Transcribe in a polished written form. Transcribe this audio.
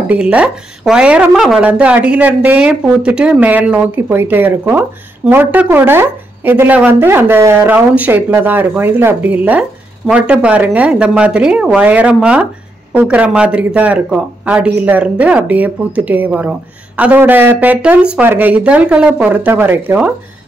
அப்படி இல்லை, உயரமாக வளர்ந்து அடியிலேருந்தே பூத்துட்டு மேல் நோக்கி போயிட்டே இருக்கும். மொட்டை கூட இதில் வந்து அந்த ரவுண்ட் ஷேப்பில் தான் இருக்கும். இதில் அப்படி இல்லை, மொட்டை பாருங்க இந்த மாதிரி உயரமாக பூக்கிற மாதிரி தான் இருக்கும். அடியிலேருந்து அப்படியே பூத்துட்டே வரும். அதோட பெட்டல்ஸ் பாருங்க, இதழ்களை பொறுத்த வரைக்கும்.